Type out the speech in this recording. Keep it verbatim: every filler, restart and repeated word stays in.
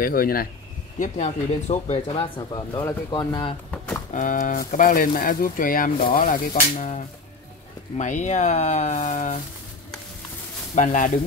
Hơi như này. Tiếp theo thì bên shop về cho bác sản phẩm đó là cái con uh, các bác lên mã giúp cho em, đó là cái con uh, máy uh, bàn là đứng.